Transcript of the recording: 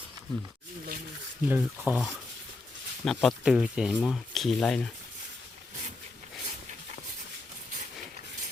Lwm qhov nab pob tw ces muab khi laib na.